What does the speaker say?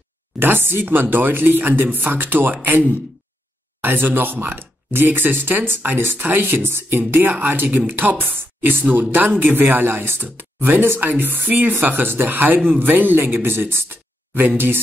Das sieht man deutlich an dem Faktor n. Also nochmal, die Existenz eines Teilchens in derartigem Topf ist nur dann gewährleistet, wenn es ein Vielfaches der halben Wellenlänge besitzt. Wenn dies